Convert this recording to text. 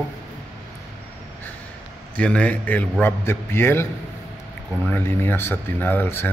Tiene el wrap de piel con una línea satinada al centro.